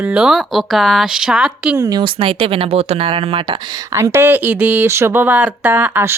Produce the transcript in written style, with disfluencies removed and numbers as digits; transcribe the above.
ఒక షాకింగ్ న్యూస్ని అయితే వినబోతున్నారనమాట. అంటే ఇది శుభవార్త.